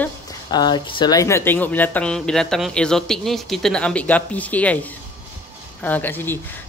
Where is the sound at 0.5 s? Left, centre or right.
Centre.